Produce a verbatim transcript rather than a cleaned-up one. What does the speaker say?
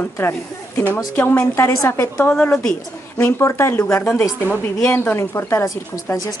Contrario, tenemos que aumentar esa fe todos los días, no importa el lugar donde estemos viviendo, no importa las circunstancias.